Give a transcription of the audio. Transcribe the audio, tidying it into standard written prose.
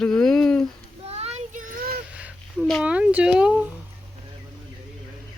ಬಾಂಜು.